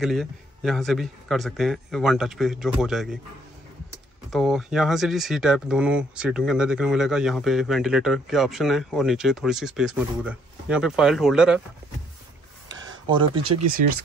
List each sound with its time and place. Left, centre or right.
0.0 s speech: centre
4.3 s speech: centre
12.8 s a sound: centre